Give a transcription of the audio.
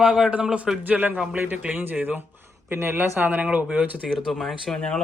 ഭാഗമായിട്ട് നമ്മൾ ഫ്രിഡ്ജെല്ലാം complete clean ചെയ്തു. പിന്നെ എല്ലാ സാധനങ്ങളും ഉപയോഗിച്ച് തീർത്തു. മാക്സിമം ഞങ്ങൾ.